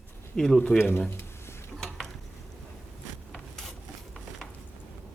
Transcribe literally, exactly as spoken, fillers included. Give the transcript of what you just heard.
I lutujemy.